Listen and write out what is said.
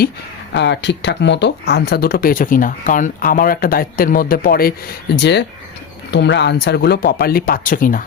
ঠিকঠাক মতো আনসার দুটো পেয়েছো কি না, কারণ আমারও একটা দায়িত্বের মধ্যে পড়ে যে তোমরা আনসারগুলো প্রপারলি পাচ্ছ কি না।